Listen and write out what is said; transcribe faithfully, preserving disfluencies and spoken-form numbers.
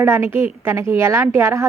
అనడానికి తనకి ఎలాంటి అర్హత.